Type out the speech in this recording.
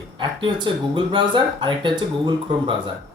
একটি হচ্ছে Google browser আর একটা হচ্ছে Google Chrome browser.